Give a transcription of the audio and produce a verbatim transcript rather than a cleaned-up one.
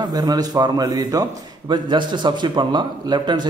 பெர்னாலிஸ் formula எழுதிட்டோம். இப்போ just substitute பண்ணலாம். Left hand.